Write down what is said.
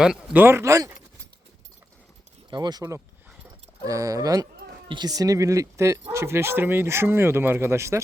Ben dur lan. Yavaş oğlum. Ben ikisini birlikte çiftleştirmeyi düşünmüyordum arkadaşlar.